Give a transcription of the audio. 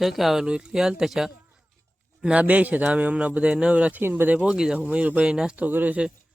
છે કે આવેલું એટલે હાલતા છે ના બે છે. તો અમે હમણાં બધા નવરા છીએ ને બધા પોગી જાવ. મયુરભાઈ નાસ્તો કર્યો છે.